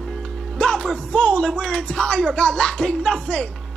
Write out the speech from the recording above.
God, we're full and we're entire, God, lacking nothing.